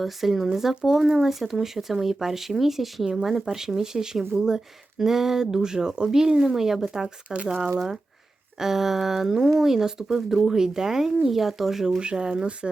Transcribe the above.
Сильно не заповнилася, тому що це мої перші місячні. У мене перші місячні були не дуже обільними, я би так сказала. Ну і наступив другий день, я теж вже носила.